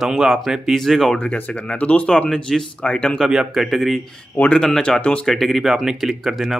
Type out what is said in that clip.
बताऊंगा आपने पिज़्ज़े का ऑर्डर कैसे करना है। तो दोस्तों आपने जिस आइटम का भी आप कैटेगरी ऑर्डर करना चाहते हो उस कैटेगरी पे आपने क्लिक कर देना।